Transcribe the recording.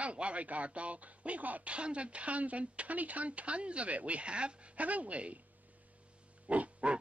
Don't worry, guard dog. We've got tons and tons and tonny ton tons of it, we have, haven't we?